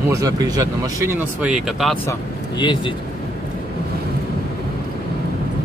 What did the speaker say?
Можно приезжать на машине на своей, кататься, ездить.